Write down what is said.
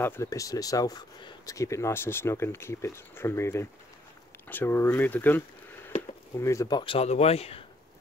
Out for the pistol itself to keep it nice and snug and keep it from moving. So we'll remove the gun, we'll move the box out of the way.